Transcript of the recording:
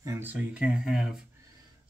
And so you can't have